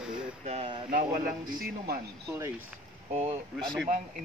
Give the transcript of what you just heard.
na walang sino man place o anumang.